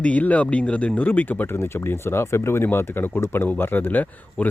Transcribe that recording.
இல்லை அப்படிங்கிறது நிரூபிக்கப்பட்டிருந்துச்சு அப்படின்னு சொன்னால் பிப்ரவரி மாதத்துக்கான கொடுப்பனவு வர்றதுல ஒரு